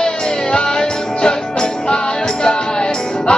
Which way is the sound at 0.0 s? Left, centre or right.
Left.